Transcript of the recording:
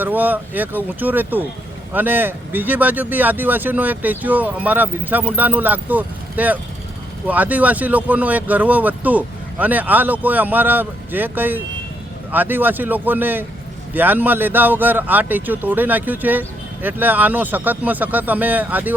ગર્વ એક ઊંચું રહેતું અને બીજી બાજુ બી આદિવાસીનું એક સ્ટેચ્યુ અમારા બિરસા મુંડાનું લાગતું, તે આદિવાસી લોકોનો એક ગર્વ વધતું. અને આ લોકોએ અમારા જે કંઈ આદિવાસી લોકોને ધ્યાનમાં લીધા વગર આ સ્ટેચ્યુ તોડી નાખ્યું છે. એટલે આનો સખતમાં સખત અમે આદિવાસી.